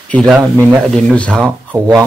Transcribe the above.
إلى ميناء للنزهة.